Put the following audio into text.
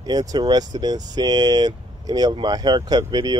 Interested in seeing any of my haircut videos?